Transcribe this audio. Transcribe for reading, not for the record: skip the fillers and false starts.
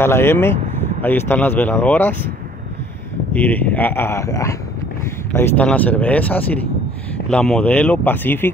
La M, ahí están las veladoras. Mire, ahí están las cervezas, mire. La Modelo Pacífico.